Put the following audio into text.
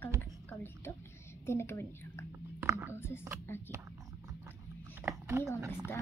Cablecito tiene que venir acá. Entonces aquí. ¿Y dónde está?